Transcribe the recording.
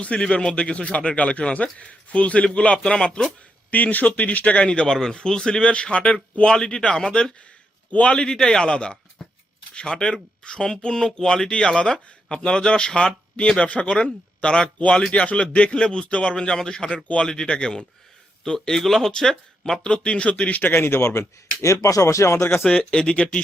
স্লিভের মধ্যে কিছু শার্টের কালেকশন আছে। ফুল স্লিভগুলো আপনারা মাত্র 330 টাকায় নিতে পারবেন। ফুল স্লিভের শার্টের কোয়ালিটিটা, আমাদের কোয়ালিটিটাই আলাদা, শার্টের সম্পূর্ণ কোয়ালিটি আলাদা। আপনারা যারা শার্ট নিয়ে ব্যবসা করেন তারা কোয়ালিটি আসলে দেখলে বুঝতে পারবেন যে আমাদের শার্টের কোয়ালিটিটা কেমন। তো এইগুলো হচ্ছে মাত্র 330 টাকায় নিতে পারবেন। এর পাশাপাশি আমাদের কাছে এদিকে টি